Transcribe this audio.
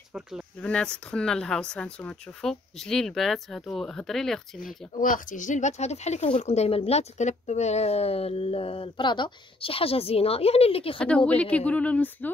تبارك الله. البنات دخلنا للهاوس، ها أنتم تشوفوا جليلبات هادو. هضري لي أختي ناديه. وأختي جليلبات هادو بحال اللي كنقول لكم دائما البنات، الكلب البرادا شي حاجة زينة، يعني اللي كيخدموا هذا هو اللي كيقولوا له المسلول.